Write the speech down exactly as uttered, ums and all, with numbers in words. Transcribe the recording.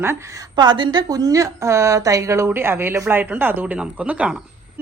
അപ്പോൾ അതിന്റെ കുഞ്ഞ് തൈകൾ കൂടി അവൈലബിൾ ആയിട്ടുണ്ട്. അതുകൂടി നമുക്കൊന്ന് കാണാം.